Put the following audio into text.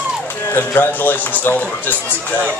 Congratulations to all the participants today.